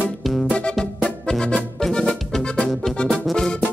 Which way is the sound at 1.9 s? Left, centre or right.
Left.